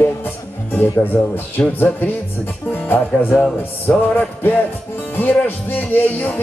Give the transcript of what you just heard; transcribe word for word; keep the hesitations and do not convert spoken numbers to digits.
Мне казалось, чуть за тридцать, оказалось сорок пять. Дни рождения, юбилей.